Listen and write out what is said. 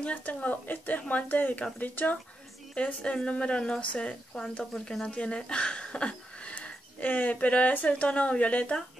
Uñas tengo este esmalte de Capricho, es el número no sé cuánto porque no tiene, pero es el tono violeta.